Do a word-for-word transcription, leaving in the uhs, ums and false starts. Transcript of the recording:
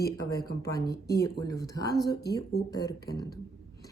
Авіакомпанії: і у Люфтганзу, і у Air Canada.